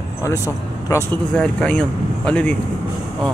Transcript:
Olha só, troço tudo velho caindo. Olha ali, ó.